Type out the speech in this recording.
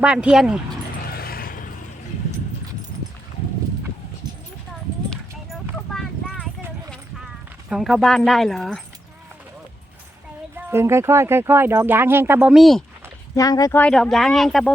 บ้านเทียนนี่ ตอนนี้ไอ้น้องเข้าบ้านได้ก็เลยมีหลังคา ของเข้าบ้านได้เหรอ เดินค่อยๆค่อยๆดอกยางแห้งตะบอมี่ ยางค่อยๆ ดอกยางแห้งตะบอ